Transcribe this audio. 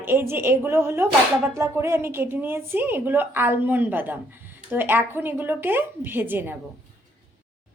এই যে এগুলো হলো পাতলা পাতলা করে আমি কেটে নিয়েছি, এগুলো আলমন্ড বাদাম। তো এখন এগুলোকে ভেজে নেব।